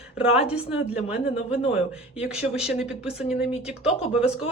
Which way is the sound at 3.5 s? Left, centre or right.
Centre.